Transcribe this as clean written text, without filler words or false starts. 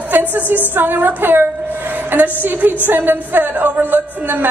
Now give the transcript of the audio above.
Fences he strung and repaired, and the sheep he trimmed and fed overlooked from the